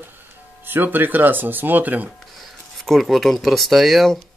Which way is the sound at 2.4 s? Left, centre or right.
Centre.